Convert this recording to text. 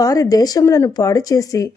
వారి దేశములను పాడుచేసి.